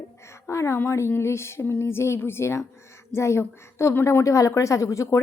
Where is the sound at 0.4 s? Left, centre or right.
Left.